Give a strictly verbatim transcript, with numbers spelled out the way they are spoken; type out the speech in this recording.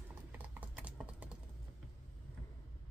(no speech)